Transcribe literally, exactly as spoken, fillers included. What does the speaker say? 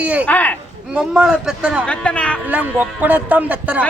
ஆ. உங்க அம்மால பெத்தனா? பெத்தனா? இல்ல உங்க ஒப்பனைத்தான் பெத்தனா?